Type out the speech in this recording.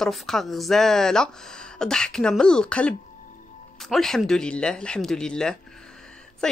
رفقه غزاله، ضحكنا من القلب والحمد لله الحمد لله.